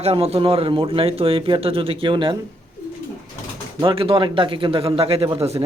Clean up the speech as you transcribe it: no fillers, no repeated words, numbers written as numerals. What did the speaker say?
ডাকার মতো নরের মুড নাই। তো এই পেয়ারটা যদি কেউ নেন, নর কিন্তু অনেক ডাকে, কিন্তু এখন ডাকাইতে পারতেছি না।